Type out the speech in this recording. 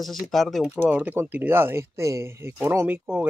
Necesitar de un probador de continuidad, este económico.